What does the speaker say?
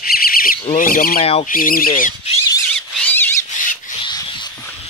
เดี๋ยวแมวกินดิ